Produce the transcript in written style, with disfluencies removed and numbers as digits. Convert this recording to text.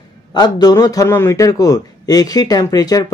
अब दोनों थर्मामीटर को एक ही टेम्परेचर।